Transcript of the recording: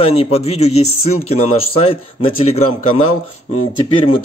Под видео есть ссылки на наш сайт, на телеграм-канал. Теперь мы